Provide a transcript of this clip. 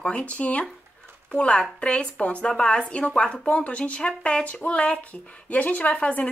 Correntinha, pular 3 pontos da base e no quarto ponto a gente repete o leque. E a gente vai fazendo